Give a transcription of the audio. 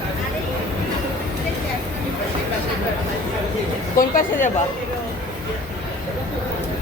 কোন পাশে যাবা?